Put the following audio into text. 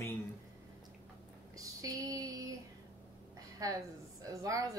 Mean, She has, as long as